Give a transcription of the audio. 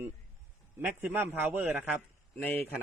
Maximum Power นะครับ ในขณะ